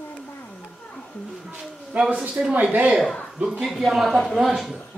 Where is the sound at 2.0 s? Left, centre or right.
Right.